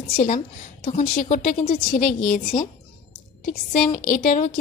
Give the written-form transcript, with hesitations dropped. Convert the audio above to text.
ছিলাম তখন শিকড়টা কিন্তু ছিঁড়ে গিয়েছে। ঠিক সেম এটারও।